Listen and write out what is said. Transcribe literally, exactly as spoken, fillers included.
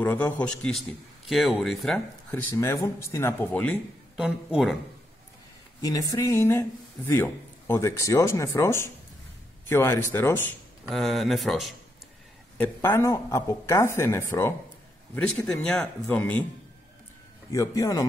Ουροδόχος κύστη και ουρήθρα χρησιμεύουν στην αποβολή των ούρων. Οι νεφροί είναι δύο, ο δεξιός νεφρός και ο αριστερός ε, νεφρός. Επάνω από κάθε νεφρό βρίσκεται μια δομή η οποία ονομάζεται